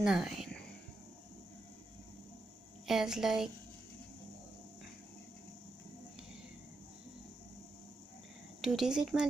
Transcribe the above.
9. As like 2-digit